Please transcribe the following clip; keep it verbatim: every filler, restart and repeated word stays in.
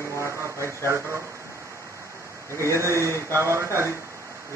Water, పైన shelter, ఇంకా ఏది కావాలంటే అది.